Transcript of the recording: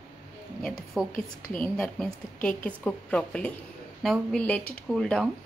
Yeah, the fork is clean, that means the cake is cooked properly. Now we let it cool down.